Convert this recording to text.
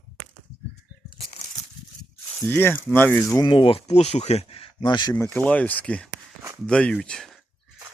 Є навіть в умовах посухи наші миколаївські дають.